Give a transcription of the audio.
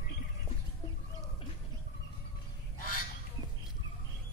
(no speech)